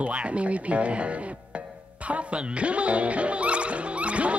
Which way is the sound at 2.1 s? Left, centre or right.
Right.